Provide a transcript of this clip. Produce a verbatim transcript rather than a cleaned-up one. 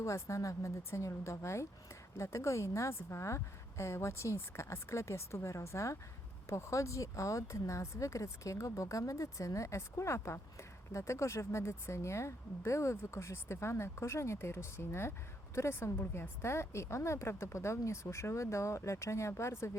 Była znana w medycynie ludowej, dlatego jej nazwa e, łacińska Asclepias tuberosa pochodzi od nazwy greckiego boga medycyny Eskulapa, dlatego że w medycynie były wykorzystywane korzenie tej rośliny, które są bulwiaste i one prawdopodobnie służyły do leczenia bardzo wielu.